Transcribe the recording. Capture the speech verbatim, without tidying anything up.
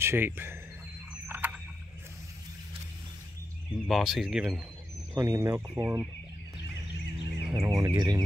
Shape. Bossy's giving plenty of milk for them. I don't want to get in.